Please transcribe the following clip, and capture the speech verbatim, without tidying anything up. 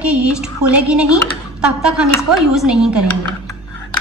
कि यीस्ट फूलेगी नहीं तब तक हम इसको यूज़ नहीं करेंगे।